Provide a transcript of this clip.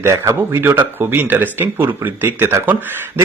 দেখাবো। ভিডিওটা খুবই ইন্টারেস্টিং, পুরোপুরি দেখতে থাকুন।